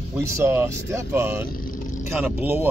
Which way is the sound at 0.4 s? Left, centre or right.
Centre.